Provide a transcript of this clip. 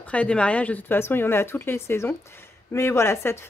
Après, des mariages, de toute façon, il y en a à toutes les saisons. Mais voilà, cette